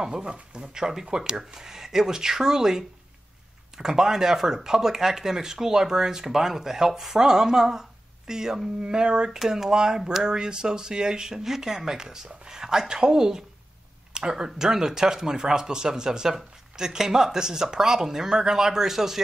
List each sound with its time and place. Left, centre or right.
0.0 s speech: right
9.3 s speech: centre